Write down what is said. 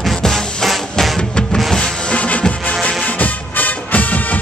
(no speech)